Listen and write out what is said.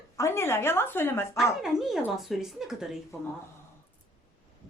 Anneler yalan söylemez. Aa. Anneler niye yalan söylesin, ne kadar ayıp ama.